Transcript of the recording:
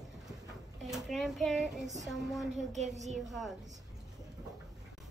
A grandparent is someone who gives you hugs.